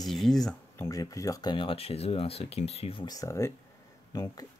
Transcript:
EZVIZ, donc j'ai plusieurs caméras de chez eux, hein, ceux qui me suivent vous le savez. Donc